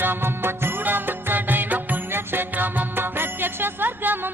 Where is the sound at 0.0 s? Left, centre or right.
Right.